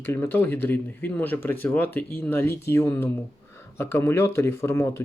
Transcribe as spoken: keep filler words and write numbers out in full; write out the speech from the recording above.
Нікель-метал гідридних, він може працювати і на літій-іонному акумуляторі формату.